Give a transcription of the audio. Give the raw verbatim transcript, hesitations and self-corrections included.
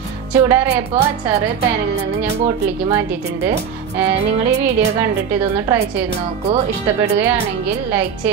ചൂടാറിയപ്പോൾ അച്ചാറ് പാനിൽ നിന്ന് ഞാൻ ബോട്ടിലേക്ക് മാറ്റിയിട്ടുണ്ട്. നിങ്ങൾ ഈ വീഡിയോ കണ്ടിട്ട് ഇതൊന്ന് ട്രൈ ചെയ്ത് നോക്കൂ. ഇഷ്ടപ്പെടുകയാണെങ്കിൽ ലൈക്ക് ചെയ്ത്.